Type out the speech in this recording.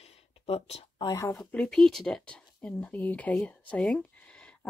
But I have Blue Petered it, in the UK saying.